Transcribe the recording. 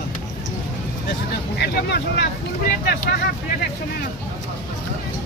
এটা মশলা ফুল plate 150, half plate 100 মামা।